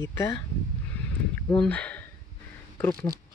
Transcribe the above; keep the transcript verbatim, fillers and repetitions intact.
Он крупно.